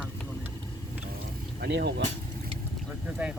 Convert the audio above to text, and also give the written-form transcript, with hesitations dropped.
อันนี้หกเหรอ มันจะใส่